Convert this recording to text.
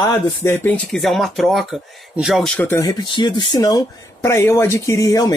Se de repente quiser uma troca em jogos que eu tenho repetido, se não, para eu adquirir realmente.